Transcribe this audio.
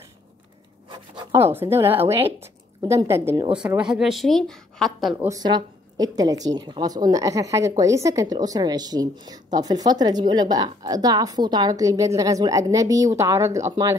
خلاص الدولة بقى وقعت، وده امتد من الأسرة 21 حتى الأسرة 30. إحنا خلاص قلنا آخر حاجة كويسة كانت الأسرة 20. طب في الفترة دي بيقول لك بقى ضعف وتعرض للبلاد للغزو الأجنبي وتعرض للأطماع.